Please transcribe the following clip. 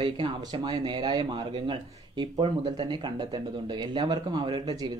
ആവശ്യമായ നേരായ മാർഗങ്ങൾ ഇപ്പോൾ മുതൽ തന്നെ കണ്ടെത്തേണ്ടതുണ്ട്. എല്ലാവർക്കും അവരവരുടെ ജീവിത.